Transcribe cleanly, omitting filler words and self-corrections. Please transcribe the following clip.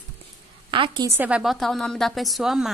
Aqui você vai botar o nome da pessoa.